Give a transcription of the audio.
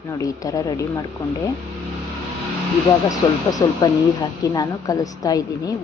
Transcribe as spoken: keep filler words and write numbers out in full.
ನೋಡಿ, ಈ ಥರ ರೆಡಿ ಮಾಡಿಕೊಂಡೆ. ಇವಾಗ ಸ್ವಲ್ಪ ಸ್ವಲ್ಪ ನೀರು ಹಾಕಿ ನಾನು ಕಲಿಸ್ತಾ ಇದ್ದೀನಿ.